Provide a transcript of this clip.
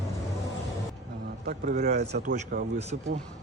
Так перевіряється точка висипу.